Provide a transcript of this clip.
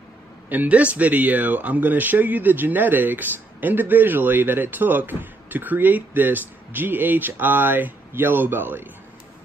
In this video, I'm going to show you the genetics individually that it took to create this GHI Yellowbelly.